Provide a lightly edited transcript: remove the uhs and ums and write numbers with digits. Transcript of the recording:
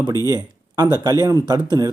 படியே அந்த கல்யாணம் தடுத்து.